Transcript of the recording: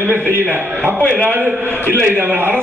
செய்யல. அப்போ ஏதாவது இல்ல இது அவர் அரசு.